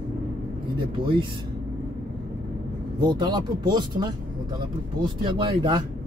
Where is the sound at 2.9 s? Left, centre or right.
Centre.